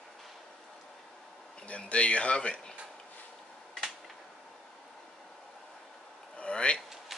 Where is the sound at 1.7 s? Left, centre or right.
Left.